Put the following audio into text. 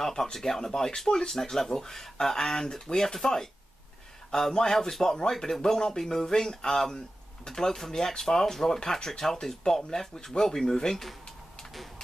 Car park to get on a bike. Spoiler, it's next level, and we have to fight. My health is bottom right, but it will not be moving. The bloke from the X-Files, Robert Patrick's health is bottom left, which will be moving.